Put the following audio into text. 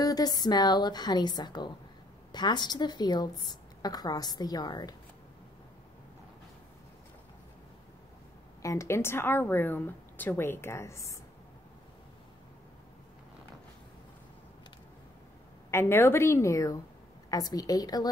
The smell of honeysuckle, past the fields, across the yard, and into our room to wake us. And nobody knew as we ate a little.